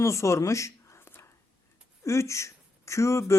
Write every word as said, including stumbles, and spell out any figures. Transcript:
Sormuş. üç Q.